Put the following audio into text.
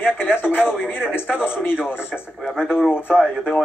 Que le ha tocado vivir en Estados Unidos. Obviamente uno sabe, yo tengo.